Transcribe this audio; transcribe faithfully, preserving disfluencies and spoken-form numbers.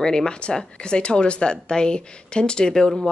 Really matter because they told us that they tend to do the building.